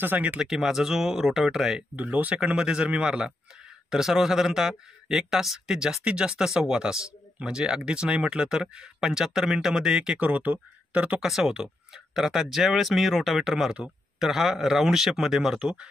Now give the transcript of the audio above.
असं सांगितलं की माझा जो रोटावेटर आहे लो सेकंडमध्ये जर मी मारला तर सर्वसाधारणतः 1 तास ते जास्तीत जास्त 1.25 तास, म्हणजे अगदीच नाही म्हटलं तर 75 मिनिटामध्ये 1 एकर होतो. तर तो कसा होतो? तर आता ज्यावेळेस मी रोटावेटर मारतो तर हा राऊंड शेपमध्ये मारतो.